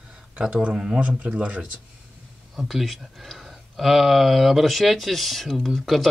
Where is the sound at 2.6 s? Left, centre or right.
Centre.